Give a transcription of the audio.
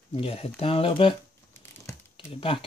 And get head down a little bit, get it back.